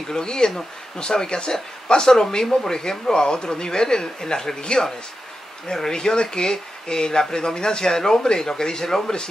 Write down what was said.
Que lo guíe, no sabe qué hacer. Pasa lo mismo, por ejemplo, a otro nivel en las religiones. En las religiones que la predominancia del hombre, lo que dice el hombre.